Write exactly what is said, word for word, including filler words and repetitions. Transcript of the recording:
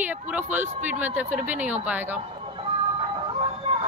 ये पूरा full speed में थे, फिर भी नहीं हो पाएगा।